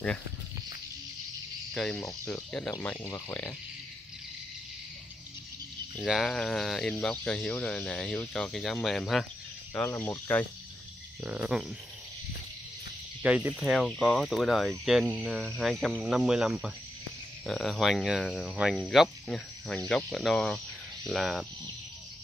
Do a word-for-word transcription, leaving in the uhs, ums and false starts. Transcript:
Nha. Cây mọc tược rất là mạnh và khỏe. Giá inbox cho Hiếu rồi để Hiếu cho cái giá mềm ha. Đó là một cây. Cây tiếp theo có tuổi đời trên hai trăm năm mươi lăm rồi. À, hoành hoành gốc nha, hoành gốc đo là.